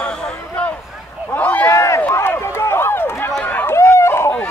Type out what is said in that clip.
Oh yeah! Go, go!